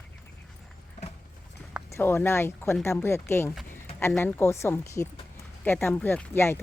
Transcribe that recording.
โชว์หน่อยคนทำเผือกเก่ง อันนั้นโกสมคิด แกทำเผือกใหญ่